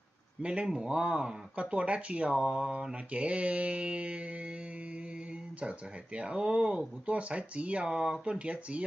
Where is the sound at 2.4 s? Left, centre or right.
Centre.